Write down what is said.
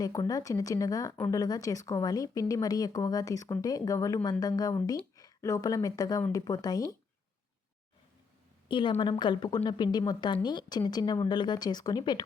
లేకుండా చిన్న చిన్నగా ఉండలుగా చేసుకోవాలి. పిండి మరీ ఎక్కువగా తీసుకుంటే గవ్వలు మందంగా ఉండి లోపల మెత్తగా ఉండిపోతాయి. ఇలా మనం కలుపుకున్న పిండి మొత్తాన్ని చిన్న చిన్న ఉండలుగా చేసుకొని.